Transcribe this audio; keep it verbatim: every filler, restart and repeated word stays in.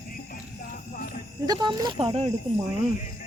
இந்த பாம்புல படம் எடுக்குமா?